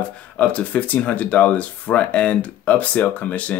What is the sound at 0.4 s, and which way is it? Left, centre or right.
Speech, centre.